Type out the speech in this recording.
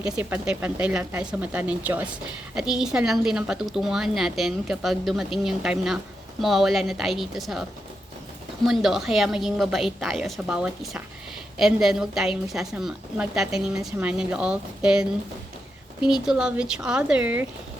Kasi pantay-pantay lang tayo sa mata ng Diyos. At iisa lang din ang patutunguhan natin kapag dumating yung time na mawawala na tayo dito sa mundo. Kaya maging mabait tayo sa bawat isa. And then, huwag tayong magtatanim ng sama ng loob. And we need to love each other.